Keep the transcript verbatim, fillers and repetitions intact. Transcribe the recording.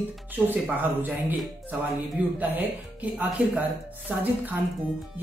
Show से बाहर हो जाएंगे। सवाल ये भी उठता है कि आखिरकार साजिद खान को।